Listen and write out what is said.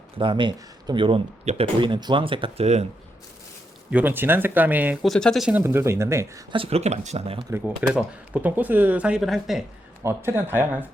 그 다음에 좀 요런 옆에 보이는 주황색 같은 요런 진한 색감의 꽃을 찾으시는 분들도 있는데 사실 그렇게 많진 않아요. 그리고 그래서 보통 꽃을 사입을 할 때 최대한 다양한